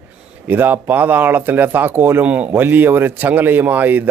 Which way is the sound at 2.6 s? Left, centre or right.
Right.